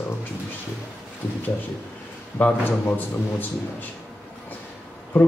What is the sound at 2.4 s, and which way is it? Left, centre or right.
A man's voice, left.